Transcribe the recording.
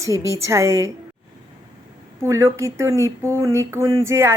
বিছায়ে। Pulkit Nipu নিকুঞ্জে।